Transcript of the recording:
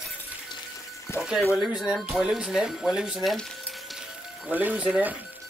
Okay, we're losing him. We're losing him. We're losing him. We're losing him.